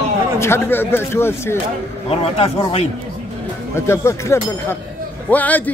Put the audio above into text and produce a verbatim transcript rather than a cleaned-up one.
شحال بعتوها السي؟ أربعطاش وأربعين. هذا كلام الحق وعادي.